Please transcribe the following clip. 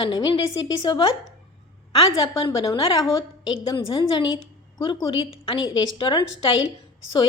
नवीन रेसिपीसोबत. आज आपण बनवणार आहोत एकदम झणझणीत, कुरकुरीत आणि रेस्टॉरंट स्टाईल सोया.